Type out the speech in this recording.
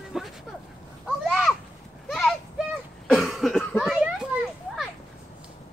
Oh, there! There's the.